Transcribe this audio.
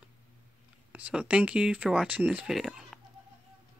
So thank you for watching this video.